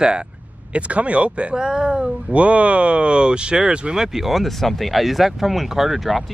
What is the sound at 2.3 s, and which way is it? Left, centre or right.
Speech, right.